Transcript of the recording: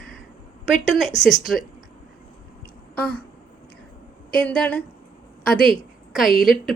പെട്ടെന്ന് സിസ്റ്റർ, ആ എന്താണ്? അതെ, കയ്യിൽ.